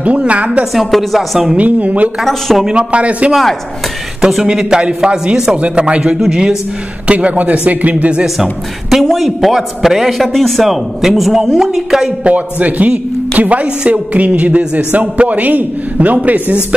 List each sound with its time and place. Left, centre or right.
0.0 s a man's voice: right
0.7 s a man's voice: centre
1.6 s a man's voice: right
2.2 s a man's voice: centre
2.7 s a man's voice: right
4.2 s speech: centre
5.6 s a man's voice: right
9.0 s a man's voice: centre
12.2 s a man's voice: right